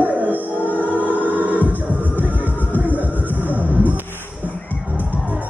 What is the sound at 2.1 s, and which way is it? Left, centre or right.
Music, left.